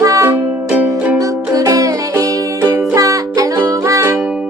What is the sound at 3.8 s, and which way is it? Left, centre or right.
Music, right.